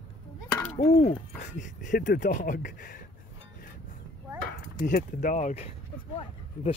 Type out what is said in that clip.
Ooh, hit the dog. What? You hit the dog. With what? The